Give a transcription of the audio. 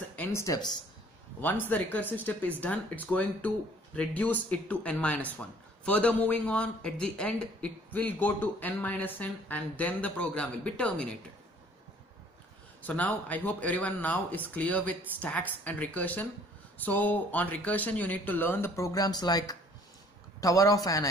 N steps. Once the recursive step is done, it's going to reduce it to n minus 1. Further moving on, at the end, it will go to n minus n and then the program will be terminated. So now I hope everyone now is clear with stacks and recursion. So on recursion, you need to learn the programs like Tower of Hanoi.